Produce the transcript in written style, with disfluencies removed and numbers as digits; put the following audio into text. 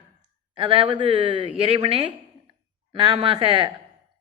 அதாவது இறைவனே நாம.